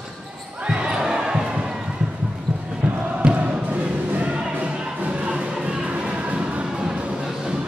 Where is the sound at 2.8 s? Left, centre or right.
Right.